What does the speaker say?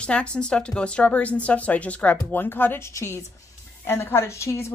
Snacks and stuff to go with strawberries and stuff. So I just grabbed one cottage cheese, and the cottage cheese.